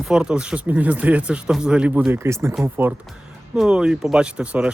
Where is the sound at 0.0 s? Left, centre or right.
Centre.